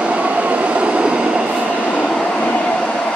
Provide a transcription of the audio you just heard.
(no speech)